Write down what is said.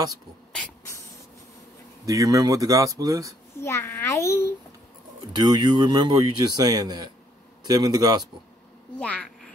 Gospel. Do you remember what the gospel is? Yeah. Do you remember, or you just saying that? Tell me the gospel. Yeah.